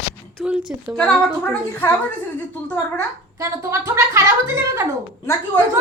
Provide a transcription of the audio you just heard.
তুলছে তো। কেন, আমার থোবড়াটা কি খারাপ হয়ে গেছে যে তুলতে পারবে না? কেন, তোমার থোবড়া খারাপ হতে যাবে কেন? নাকি ওই?